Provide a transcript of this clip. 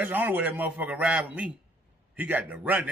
That's the only way that motherfucker ride with me. He got to run.